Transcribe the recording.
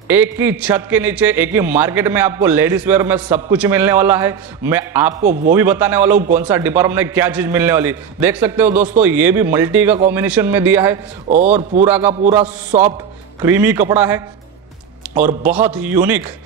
एक ही छत के नीचे, एक ही मार्केट में आपको लेडीज वेयर में सब कुछ मिलने वाला है। मैं आपको वो भी बताने वाला हूँ कौन सा डिपार्टमेंट में क्या चीज मिलने वाली। देख सकते हो दोस्तों, ये भी मल्टी का कॉम्बिनेशन में दिया है और पूरा का पूरा सॉफ्ट क्रीमी कपड़ा है और बहुत यूनिक।